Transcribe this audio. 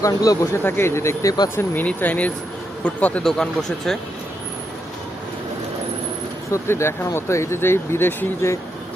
দোকানগুলো বসে থাকে, এই যে দেখতেই পাচ্ছেন মিনি চাইনিজ ফুটপাতে দোকান বসেছে, সত্যি দেখার মতো। এই যে যেই বিদেশি যে